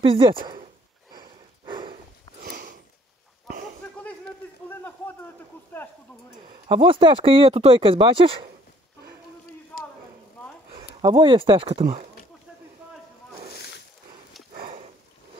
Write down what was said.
Піздець. А тут ще колись ми десь були, знаходили таку стежку до гори. А во стежка є тут якась, бачиш? То ми були виїжджали на ній, знаєш? А во є стежка там. А то ще десь далі, Вась.